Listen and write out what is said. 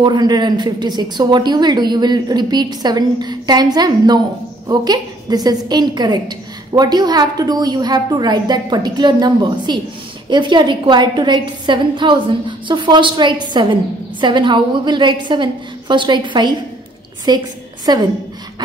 456. So what you will do, you will repeat 7 times m? No. Okay, this is incorrect. What you have to do, you have to write that particular number. See, if you are required to write 7000, so first write 7. 7, how we will write 7? First write 5, 6, 7.